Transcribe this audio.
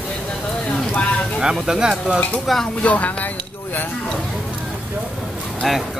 À, một tuần á, thuốc không có vô hàng ai vô vậy. À.